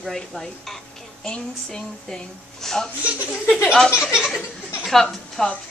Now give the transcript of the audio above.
Right, light. Ing, sing, thing. Up, up, cup, pup.